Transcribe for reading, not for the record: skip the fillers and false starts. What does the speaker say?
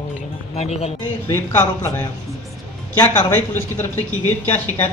Medical. Rape का आरोप लगाया उसने, क्या कार्रवाई पुलिस की तरफ से की गई, क्या शिकायत?